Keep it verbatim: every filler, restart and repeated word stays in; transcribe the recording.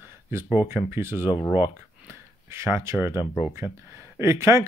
These broken pieces of rock, shattered and broken. It can